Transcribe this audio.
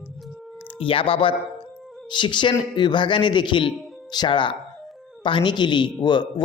याबाबत शिक्षण विभागाने देखील शाळा पाहणी केली व.